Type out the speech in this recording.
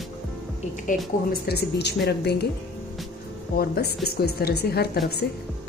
एक एग को हम इस तरह से बीच में रख देंगे और बस इसको इस तरह से हर तरफ से।